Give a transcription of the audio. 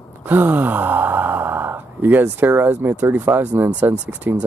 You guys terrorized me at 35s and then send 16s.